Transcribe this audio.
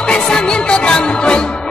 Pensamiento tan cruel.